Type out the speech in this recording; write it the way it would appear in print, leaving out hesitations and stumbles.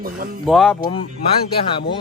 บ่ผมมาตั้งแต่5 โมง